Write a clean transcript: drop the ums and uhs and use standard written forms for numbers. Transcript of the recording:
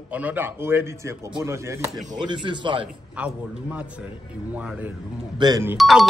Ọ̀nàdà ó edit ẹ̀pọ̀ bó náà ṣe edit ẹ̀pọ̀ ó di 6-5. Awọ̀lú má tẹ̀ ìwọ̀n ara ẹ̀ ló mọ̀. Bẹ́ẹ̀ ni.